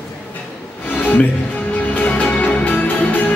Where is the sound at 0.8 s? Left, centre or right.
Left.